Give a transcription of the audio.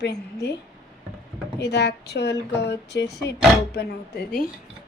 అయిపోయింది. ఇది యాక్చువల్గా వచ్చేసి ఇట్లా ఓపెన్ అవుతుంది.